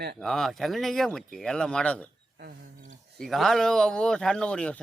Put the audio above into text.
ಹಾಂ, ಸಗಣಿಗೆ ಮತ್ತೆ ಎಲ್ಲ ಮಾಡೋದು. ಈಗ ಹಾಲು ಅವು ಸಣ್ಣವು.